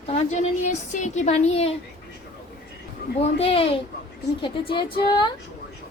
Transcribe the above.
তোমার জন্য নিয়ে এসেছি কি বানিয়ে। বোঁদে, তুমি খেতে চেয়েছো?